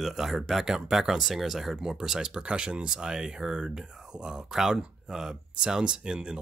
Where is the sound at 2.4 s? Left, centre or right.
Right.